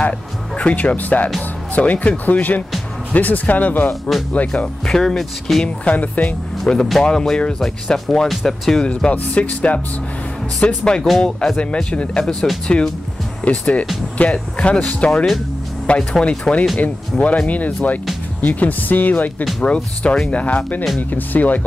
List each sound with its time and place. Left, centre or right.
0.6 s speech: left
4.8 s speech: centre
5.9 s speech: left
6.6 s speech: centre
9.1 s speech: left
10.6 s speech: centre
11.5 s speech: left
16.7 s speech: left
19.6 s speech: left